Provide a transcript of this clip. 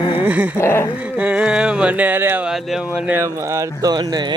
મને રહેવા દે, મને મારતો નહીં.